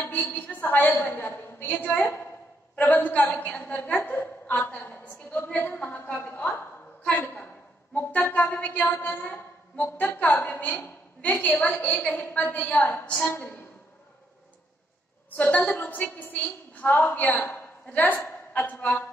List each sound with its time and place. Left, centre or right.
0.1 s a woman's voice: left
13.2 s a woman's voice: left
15.3 s a woman's voice: left